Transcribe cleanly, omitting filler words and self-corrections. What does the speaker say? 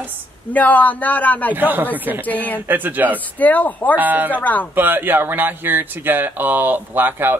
No, I'm not on. I don't listen to him. It's a joke. He still horses around. But yeah, we're not here to get all blackout.